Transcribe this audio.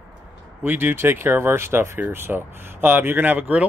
We do take care of our stuff here. So you're going to have a griddle.